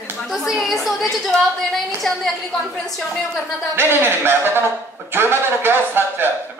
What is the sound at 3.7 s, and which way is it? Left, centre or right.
A man's voice, right.